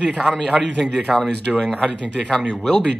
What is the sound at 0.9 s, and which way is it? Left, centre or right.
Speech, right.